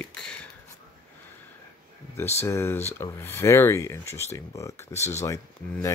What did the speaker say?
This is a very interesting book. This is like next.